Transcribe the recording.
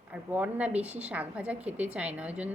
আর বর না বেশি শাক ভাজা খেতে চায় না, ওই জন্য।